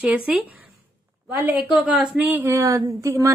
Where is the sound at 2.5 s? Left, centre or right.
Right.